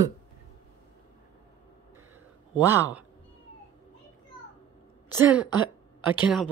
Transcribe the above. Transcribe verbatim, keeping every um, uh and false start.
Wow. I, I cannot